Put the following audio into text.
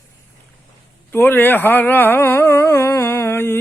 তোরে হারাই।